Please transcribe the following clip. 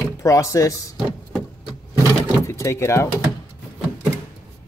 process to take it out.